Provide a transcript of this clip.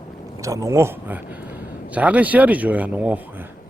자, 농어. 예. 작은 씨알이죠, 농어. 예.